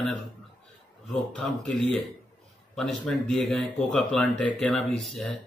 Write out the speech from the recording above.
रोकथाम के लिए पनिशमेंट दिए गए। कोका प्लांट है, कैनाबिस है।